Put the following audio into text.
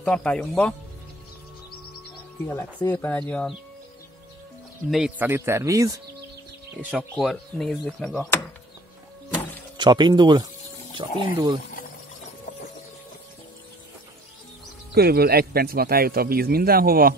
Tartályunkba kérlek szépen egy olyan 400 liter víz, és akkor nézzük meg a csap indul. Csap indul. Körülbelül egy perc alatt eljut a víz mindenhova.